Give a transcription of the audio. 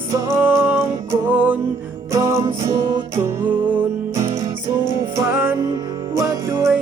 สองคน พร้อมสู้ตน สู้ฝัน ว่าด้วย